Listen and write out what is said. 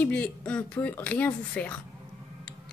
Et on peut rien vous faire.